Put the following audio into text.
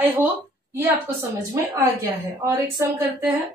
I hope ये आपको समझ में आ गया है। और एक सम करते हैं।